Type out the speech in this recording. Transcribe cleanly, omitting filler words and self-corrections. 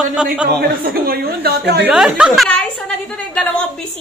Ano na yung camera sa'yo ngayon? Dati ayaw niyo. Guys, so nandito na yung dalawang bisita.